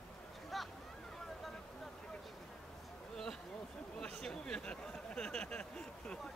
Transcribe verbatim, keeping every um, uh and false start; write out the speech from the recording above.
Właśnie mówię.